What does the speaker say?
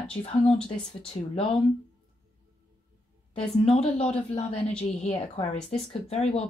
You've hung on to this for too long. There's not a lot of love energy here, Aquarius. This could very well